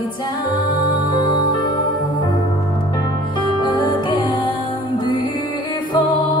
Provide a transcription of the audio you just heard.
Down again before.